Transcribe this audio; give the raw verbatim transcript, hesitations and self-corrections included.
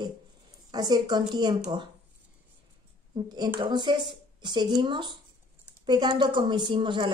Hacer con tiempo. Entonces seguimos pegando como hicimos a la